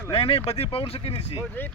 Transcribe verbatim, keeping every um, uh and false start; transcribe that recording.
નહીં નહીં, બધી પવન ચક્કીની છે.